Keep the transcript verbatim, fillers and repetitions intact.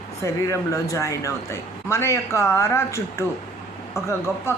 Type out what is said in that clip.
శరీరంలో జాయిన్ అవుతాయి. మన యొక్క ఆరా చుట్టూ ఒక గొప్ప.